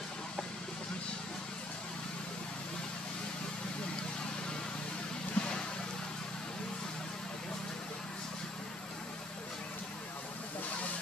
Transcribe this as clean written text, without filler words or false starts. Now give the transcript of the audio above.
(no speech)